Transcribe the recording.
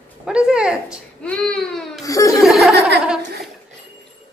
What is it?